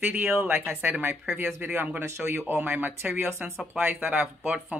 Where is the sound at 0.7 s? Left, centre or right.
Right.